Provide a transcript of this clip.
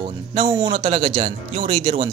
Nangunguna talaga dyan yung Raider.